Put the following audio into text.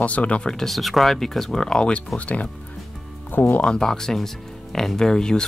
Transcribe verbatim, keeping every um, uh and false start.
Also, don't forget to subscribe because we're always posting up cool unboxings and very useful.